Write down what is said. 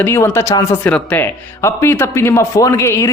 ಕದಿಯುವಂತ chances ಇರುತ್ತೆ. ಅಪ್ಪಿ ತಪ್ಪಿ ನಿಮ್ಮ ಫೋನ್ಗೆ ಈ